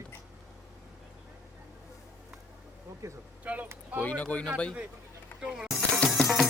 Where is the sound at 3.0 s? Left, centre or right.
Right.